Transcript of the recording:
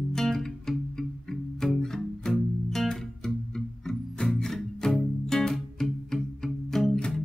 (no speech)